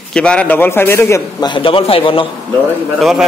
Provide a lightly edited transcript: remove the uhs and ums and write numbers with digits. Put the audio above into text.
কিবা এটা 55, এইটো কি 55 ন? 55।